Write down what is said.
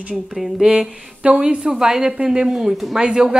De empreender. Então isso vai depender muito, mas eu